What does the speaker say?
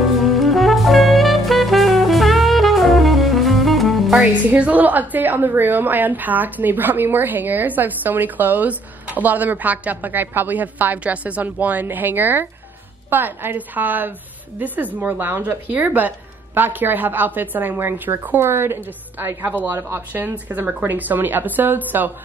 All right, so here's a little update on the room. I unpacked and they brought me more hangers. I have so many clothes. A lot of them are packed up. Like I probably have 5 dresses on one hanger, but I just have, this is more lounge up here, but back here I have outfits that I'm wearing to record, and just I have a lot of options because I'm recording so many episodes. So